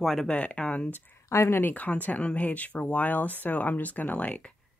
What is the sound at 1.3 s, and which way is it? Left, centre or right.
Speech, left.